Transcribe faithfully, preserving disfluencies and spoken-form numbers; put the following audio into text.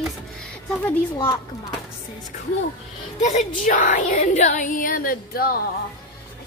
Except for these lock boxes. Cool. There's a giant Diana doll.